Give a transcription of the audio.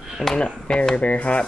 I mean, not very, very hot.